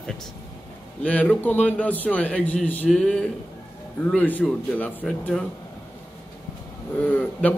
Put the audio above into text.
Fête. Les recommandations exigées le jour de la fête, d'abord.